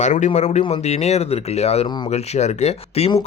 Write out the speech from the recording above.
மறுபடியும் மறுபடியும் வந்து இணையறது இருக்கு இல்லையா, அது ரொம்ப மகிழ்ச்சியாக இருக்குது. திமுக.